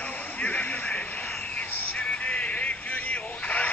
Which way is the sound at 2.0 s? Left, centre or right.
Left.